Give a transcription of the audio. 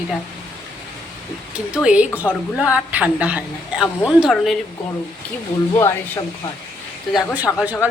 কিন্তু এই ঘরগুলো আর ঠান্ডা হয় না, এমন ধরনের গরম, কি বলবো আর এসব ঘর। তো দেখো সকাল সকাল।